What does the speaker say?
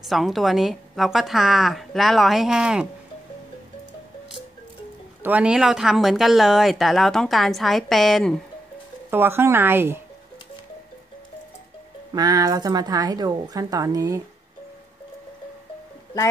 2ตัวนี้เราก็ทาและรอให้แห้ง ตัวนี้เราทำเหมือนกันเลยแต่เราต้องการใช้เป็น ตัวข้างใน มาเราจะมาทาให้ดูขั้นตอนนี้